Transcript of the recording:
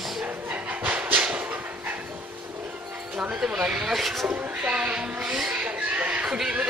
舐めても何もないけど。クリーム。